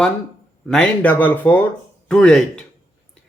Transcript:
194428.